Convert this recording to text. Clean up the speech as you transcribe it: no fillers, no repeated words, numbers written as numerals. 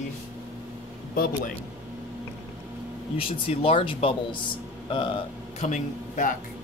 Bubbling. You should see large bubbles coming back.